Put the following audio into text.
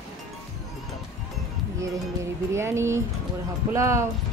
ये रही मेरी बिरयानी और रहा पुलाव।